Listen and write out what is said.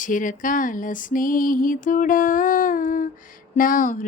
చిరకాల స్నేహితుడా నా.